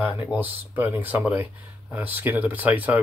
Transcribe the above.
And it was burning some of the skin of the potato.